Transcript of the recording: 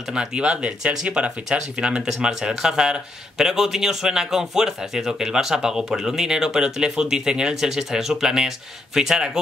Alternativa del Chelsea para fichar si finalmente se marcha Eden Hazard, pero Coutinho suena con fuerza. Es cierto que el Barça pagó por él un dinero, pero Telefoot dice que en el Chelsea estarían sus planes fichar a